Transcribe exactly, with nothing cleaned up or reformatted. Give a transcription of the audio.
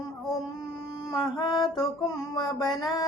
ഉമ്മഹാതുക്കും. വബനാ.